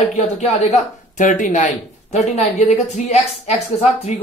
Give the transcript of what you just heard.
किया तो क्या आ जाएगा 39, 39। ये देखा 3x, x के साथ 3 को।